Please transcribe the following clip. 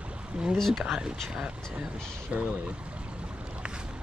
I mean, this has gotta be trout too. Surely.